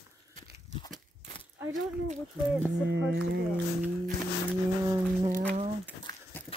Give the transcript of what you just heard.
I don't know which way it's supposed to go.